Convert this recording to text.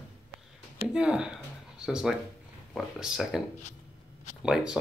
But yeah, this is like, what, the second lights